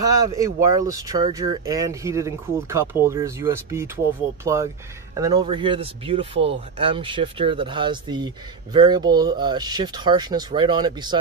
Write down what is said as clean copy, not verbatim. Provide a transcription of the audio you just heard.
Have a wireless charger and heated and cooled cup holders, USB 12-volt plug, and then over here this beautiful M shifter that has the variable shift harshness right on it beside.